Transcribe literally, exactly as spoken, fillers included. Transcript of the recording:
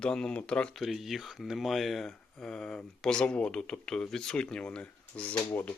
В даному тракторі їх немає е, по заводу, тобто відсутні вони з заводу.